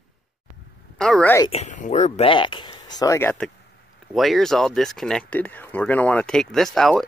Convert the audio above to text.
All right, we're back. So I got the wires all disconnected. We're going to want to take this out.